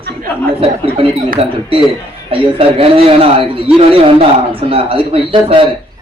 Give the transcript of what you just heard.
என்ன சார் இப்படி பண்ணிட்டீங்க சார்னு சொல்லிட்டு, ஐயோ சார் வேணவே வேணாம், எனக்கு இந்த ஹீரோனே வேண்டாம் சொன்னேன். அதுக்கப்புறம் இல்லை சார்.